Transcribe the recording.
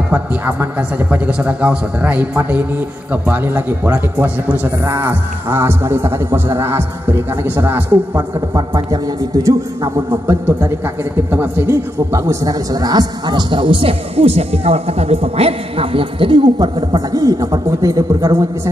Dapat diamankan saja pada saudara Gawang saudara Imada ini. Kembali lagi bola dikuasai sepuluh saudara As. As kembali utak-atik bola saudara As, berikan lagi saudara As umpan ke depan panjang yang dituju, namun membentur dari kaki dari tim Tamu FC ini membangun serangan saudara As. Ada saudara Usep, Usep dikawal ketat dari pemain, namun yang terjadi umpan ke depan lagi nomor punggung bergarung.